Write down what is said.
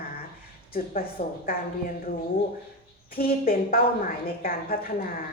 จุดประสงค์การเรียนรู้ ที่เป็นเป้าหมายในการพัฒนา